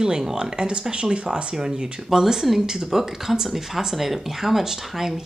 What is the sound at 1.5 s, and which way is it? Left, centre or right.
Speech, right.